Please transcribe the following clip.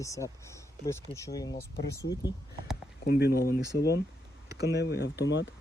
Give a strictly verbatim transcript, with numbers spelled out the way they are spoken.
Безключовий у нас присутній. Комбінований салон, тканевий автомат.